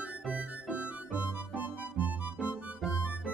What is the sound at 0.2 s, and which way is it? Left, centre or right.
Music, right.